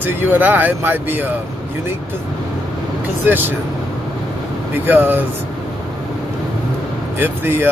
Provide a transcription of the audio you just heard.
To you and I, it might be a unique position, because if the